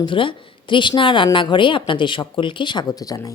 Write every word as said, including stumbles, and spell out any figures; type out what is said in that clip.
বন্ধুরা, তৃষ্ণা রান্নাঘরে আপনাদের সকলকে স্বাগত জানাই।